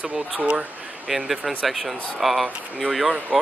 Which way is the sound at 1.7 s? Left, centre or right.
Centre.